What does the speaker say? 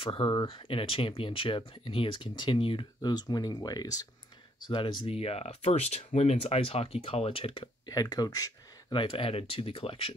For her in a championship, and he has continued those winning ways. So that is the first women's ice hockey college head coach that I've added to the collection.